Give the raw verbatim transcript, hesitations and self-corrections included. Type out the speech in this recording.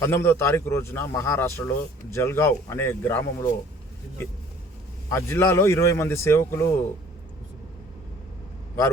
పంతొమ్మిదవ తారీఖు రోజున మహారాష్ట్రలో జల్గావ్ అనే గ్రామంలో, ఆ జిల్లాలో ఇరవై మంది సేవకులు వారు.